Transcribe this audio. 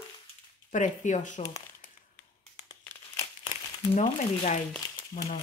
Precioso. No me digáis. Bueno,